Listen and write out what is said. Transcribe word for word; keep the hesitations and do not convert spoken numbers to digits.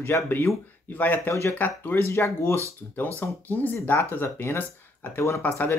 De abril e vai até o dia quatorze de agosto. Então são quinze datas apenas. Até o ano passado.